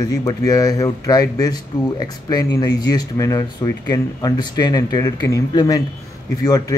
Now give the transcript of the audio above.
But we have tried best to explain in the easiest manner so it can understand and trader can implement. If you are